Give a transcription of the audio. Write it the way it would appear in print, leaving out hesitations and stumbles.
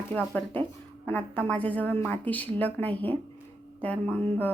वापरते, पण आत्ता माझ्याजवळ माती शिल्लक नाही आहे, तर मग.